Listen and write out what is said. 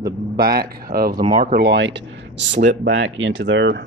The back of the Markerlight slip back into their